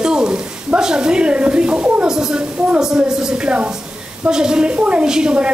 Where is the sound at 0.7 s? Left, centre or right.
Centre.